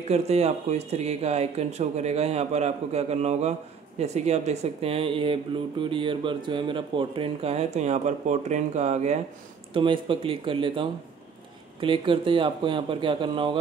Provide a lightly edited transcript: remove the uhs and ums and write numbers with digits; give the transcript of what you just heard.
करते ही आपको इस तरीके का आइकन शो करेगा। यहाँ पर आपको क्या करना होगा, जैसे कि आप देख सकते हैं ये ब्लूटूथ ईयरबड जो है मेरा पोर्ट्रेन का है, तो यहाँ पर पोर्ट्रेन का आ गया है, तो मैं इस पर क्लिक कर लेता हूँ। क्लिक करते ही आपको यहाँ पर क्या करना होगा,